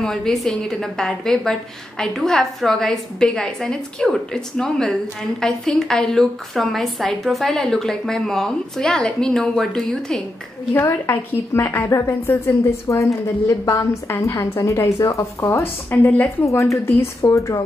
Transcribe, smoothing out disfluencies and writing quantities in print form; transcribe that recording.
I'm always saying it in a bad way, but I do have frog eyes, big eyes, and it's cute. It's normal. And I think I look from my side profile, I look like my mom. So yeah, let me know what do you think. Here I keep my eyebrow pencils in this one, and the lip balms and hand sanitizer, of course. And then let's move on to these four drawers.